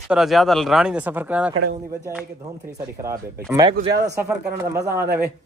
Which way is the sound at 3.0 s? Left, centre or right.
Centre.